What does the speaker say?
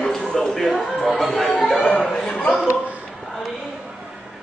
Đầu tiên rất tốt.